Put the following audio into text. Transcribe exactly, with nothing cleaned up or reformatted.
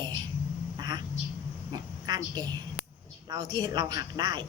นะคะ เนี่ยก้านแก่ เราที่เราหักได้